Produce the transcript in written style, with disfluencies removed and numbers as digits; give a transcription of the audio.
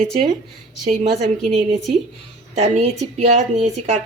সেই মাছ আমি কিনে এনেছি। তা নিয়েছি পেঁয়াজ, নিয়েছি।